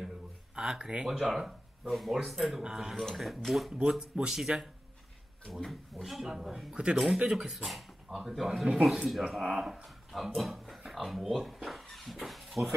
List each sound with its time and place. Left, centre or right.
0.6 s speech: centre
1.0 s speech: centre
2.6 s speech: centre
3.0 s speech: centre
4.0 s speech: centre
5.5 s speech: centre
6.7 s speech: centre